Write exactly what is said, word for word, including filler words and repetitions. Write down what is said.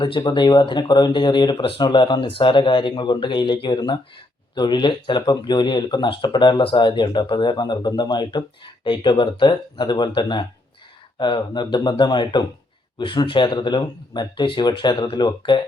ഇപ്പോൾ ദൈവാധീനക്കുറവിന്റെ ചെറിയൊരു പ്രശ്നമുള്ള കാരണം നിസ്സാര കാര്യങ്ങൾ കൊണ്ട് കയ്യിലേക്ക് വരുന്ന തൊഴിൽ ചിലപ്പം ജോലി ചിലപ്പം നഷ്ടപ്പെടാനുള്ള സാധ്യതയുണ്ട്. അപ്പോൾ അത് കാരണം നിർബന്ധമായിട്ടും date of birth, അതുപോലെ തന്നെ നിർബന്ധമായിട്ടും വിഷ്ണു ക്ഷേത്രത്തിലും മറ്റ് ശിവക്ഷേത്രത്തിലും ഒക്കെ.